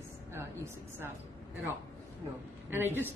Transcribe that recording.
East South at all. No. And I just